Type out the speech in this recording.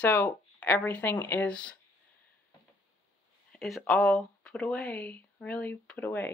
So everything is all put away, really put away.